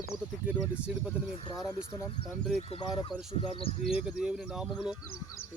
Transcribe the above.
పూత తిక్కేటువంటి సీడిపతిని మేము ప్రారంభిస్తున్నాం. తండ్రి, కుమార, పరిశుద్ధాత్మ త్రియేక దేవుని నామములో.